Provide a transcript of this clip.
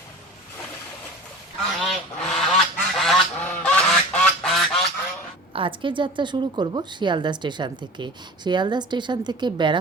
আজকের যাত্রা শুরু করব শিয়ালদা স্টেশন থেকে। শিয়ালদা স্টেশন থেকে।